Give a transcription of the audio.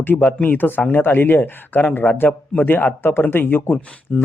मोठी बातमी इथं सांगण्यात आलेली आहे, कारण राज्यामध्ये आत्तापर्यंत एकूण